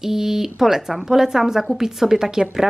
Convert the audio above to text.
I polecam zakupić sobie takie